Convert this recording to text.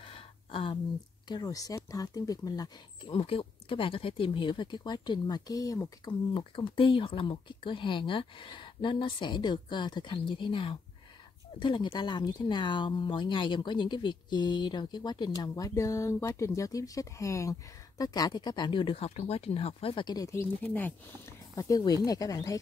Cái process ha, tiếng Việt mình là một cái, các bạn có thể tìm hiểu về cái quá trình mà một cái công ty hoặc là một cái cửa hàng á, nó sẽ được thực hành như thế nào, tức là người ta làm như thế nào mỗi ngày, gồm có những cái việc gì, rồi cái quá trình làm hóa đơn, quá trình giao tiếp với khách hàng, tất cả thì các bạn đều được học trong quá trình học với và cái đề thi như thế này. Và cái quyển này các bạn thấy.